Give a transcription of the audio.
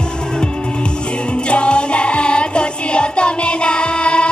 純情なとちおとめな。